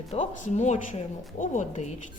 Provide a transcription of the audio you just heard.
Змочуємо у водичці.